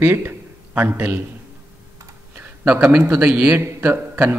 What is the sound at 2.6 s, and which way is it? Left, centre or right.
Speech, centre.